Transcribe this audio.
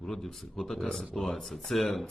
Вроді всіх. Отака ситуація. Це.